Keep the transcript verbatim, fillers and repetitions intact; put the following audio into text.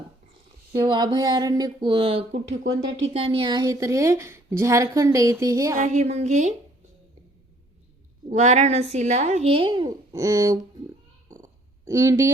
हे अभयारण्य कुठे, कोणत्या ठिकाणी आहे? तर हे झारखंड येथे हे आहे. मग हे वाराणसीला हे इंडियन.